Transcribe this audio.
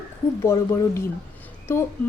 খুব বড় বড় ডিম। তো।